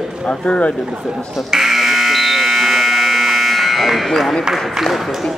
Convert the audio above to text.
After I did the fitness test, I just didn't really feel like Wait, how many push-ups? You did 50?